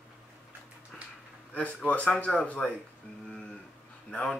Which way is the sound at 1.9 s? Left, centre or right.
Left.